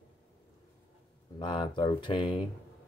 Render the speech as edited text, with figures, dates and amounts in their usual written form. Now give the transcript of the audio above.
913.